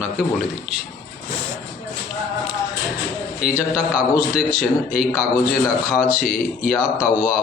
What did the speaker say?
আপনাকে বলে দিচ্ছি। এই যে একটা কাগজ দেখছেন, এই কাগজে লেখা আছে ইয়া তাওয়াব।